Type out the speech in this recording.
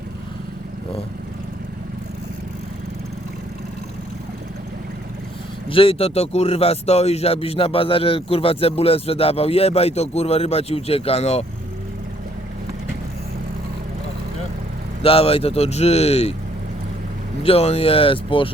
No. Żyj to kurwa stoisz, jakbyś na bazarze kurwa cebulę sprzedawał. Jebaj to kurwa, ryba ci ucieka, no. Dawaj to drzyj. Gdzie on jest? Poszedł.